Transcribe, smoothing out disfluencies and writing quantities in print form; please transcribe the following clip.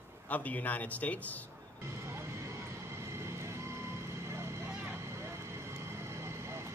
Of the United States.